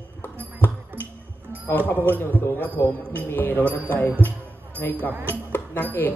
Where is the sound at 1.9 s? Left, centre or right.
Left.